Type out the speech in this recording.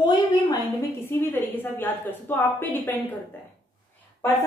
कोई भी माइंड में किसी भी तरीके से आप याद कर सकते हो, आप पे डिपेंड करता है।